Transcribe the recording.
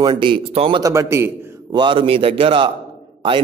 స్తోమత బట్టి వారు మీ దగ్గర.